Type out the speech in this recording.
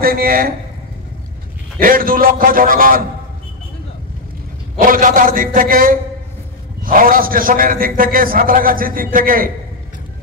নিয়ে 1.5-2 লক্ষ জনগণ কলকাতার দিক থেকে, হাওড়া স্টেশনের দিক থেকে, সাঁতরাগাছির দিক থেকে।